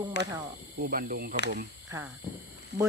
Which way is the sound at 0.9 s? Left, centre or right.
Right.